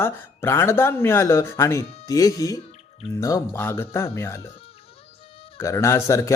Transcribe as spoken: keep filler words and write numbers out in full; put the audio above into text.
प्राणदान मिळालं आणि तेही न मागता मिळालं. कर्णासारख्या.